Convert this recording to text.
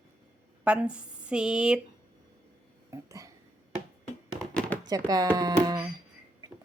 Pansit. At saka